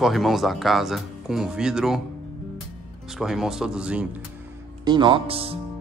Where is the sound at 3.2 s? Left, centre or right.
Centre.